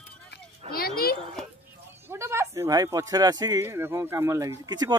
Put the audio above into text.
ଏ ଭାଇ ପଛରେ ଆସିକି ଦେଖ କାମ ଲାଗିଛି କିଛି।